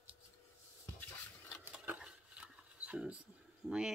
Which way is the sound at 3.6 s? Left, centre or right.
Left.